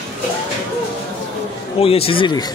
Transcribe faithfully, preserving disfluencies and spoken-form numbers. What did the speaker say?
او یه چیزی ریخت.